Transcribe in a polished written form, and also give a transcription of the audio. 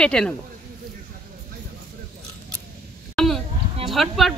বেটে নেব। ঝটপট।